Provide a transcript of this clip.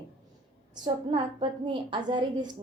स्वप्नात पत्नी आजारी दिसणे.